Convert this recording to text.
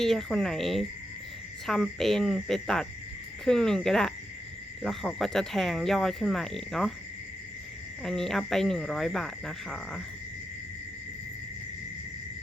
คนไหน ชำเป็นไปตัดครึ่งหนึ่งก็ได้ แล้วเขาก็จะแทงยอดขึ้นมาอีกเนาะ อันนี้เอาไป100 บาทนะคะ